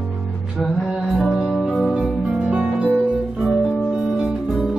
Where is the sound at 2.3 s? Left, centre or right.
Centre.